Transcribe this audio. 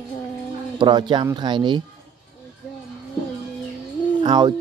ប្រចាំថ្ងៃនេះឲ្យ។